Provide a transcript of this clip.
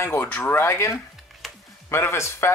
Dragon, Metaphys.